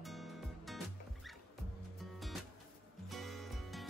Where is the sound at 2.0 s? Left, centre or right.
Centre.